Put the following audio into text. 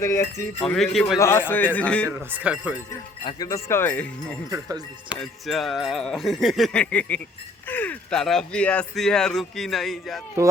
যাচ্ছি। আমি কি বলছি? রস হয়েছে। আখের রস খাবে বলছে। আখের রস খাবে। রস দিচ্ছে। আচ্ছা, তারা भी ऐसी है, रुकी नहीं जाती। তো।